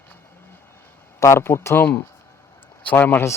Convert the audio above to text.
তার প্রথম 6 মাসে।